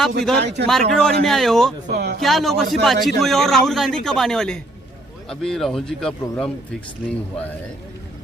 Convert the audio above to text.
आप इधर मारकडवाडी में आए हो, क्या लोगों से बातचीत हुई और राहुल गांधी कब आने वाले हैं? अभी राहुल जी का प्रोग्राम फिक्स नहीं हुआ है।